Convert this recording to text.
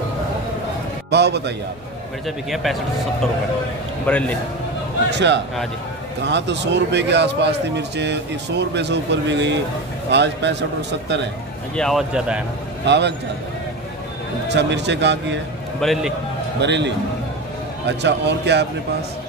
भाव बताइए आप। मिर्चा बिकी है 65 से 70 रुपये बरेली। अच्छा। हाँ जी। कहाँ तो 100 रुपये के आसपास थी मिर्चें, 100 रुपये से ऊपर भी गई, आज 65 और 70 है। जी आवक ज़्यादा है ना। आवक ज़्यादा। अच्छा, मिर्चें कहाँ की है? बरेली। बरेली। अच्छा, और क्या है अपने पास?